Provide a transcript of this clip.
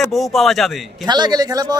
বউ পাওয়া যাবে, খেলা গেলে খেলা পাওয়া।